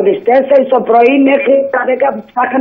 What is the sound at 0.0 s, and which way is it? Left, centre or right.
Speech, centre.